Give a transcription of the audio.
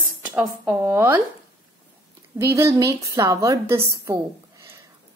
First of all, we will make flower this fork.